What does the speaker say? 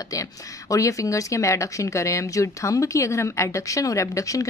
हैं और ये फिंगर्स की हम एडक्शन कर रहे हैं। जो थंब की अगर हम एडक्शन और एबडक्शन।